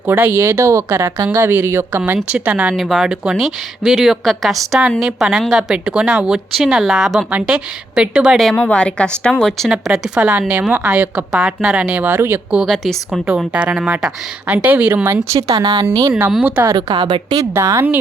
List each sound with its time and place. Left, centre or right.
0.1 s speech: right
0.4 s speech: right
2.3 s speech: right
2.7 s a woman's voice: centre
8.5 s a woman's voice: centre
9.6 s a woman's voice: centre
11.3 s a woman's voice: centre
11.8 s speech: centre
12.6 s speech: centre
13.2 s speech: centre; by 15.2 s right
15.4 s speech: right
15.9 s speech: right
16.7 s a woman's voice: right
17.5 s speech: right